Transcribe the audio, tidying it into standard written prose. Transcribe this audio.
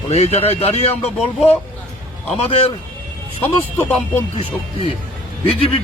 ফলে এই জায়গায় দাঁড়িয়ে আমরা বলবো, আমাদের সমস্ত বামপন্থী শক্তি, বিজেপি।